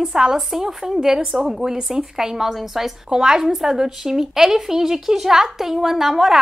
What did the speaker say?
Em sala, sem ofender o seu orgulho e sem ficar em maus lençóis com o administrador do time, ele finge que já tem uma namorada.